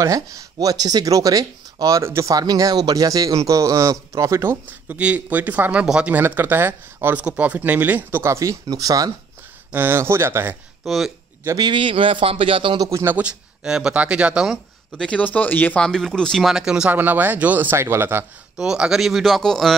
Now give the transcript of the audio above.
है वो अच्छे से ग्रो करे और जो फार्मिंग है वो बढ़िया से उनको प्रॉफिट हो, क्योंकि पोल्ट्री फार्मर बहुत ही मेहनत करता है और उसको प्रॉफिट नहीं मिले तो काफ़ी नुकसान हो जाता है। तो जब भी मैं फार्म पे जाता हूँ तो कुछ ना कुछ बता के जाता हूँ। तो देखिए दोस्तों, ये फार्म भी बिल्कुल उसी मानक के अनुसार बना हुआ है जो साइड वाला था। तो अगर ये वीडियो आपको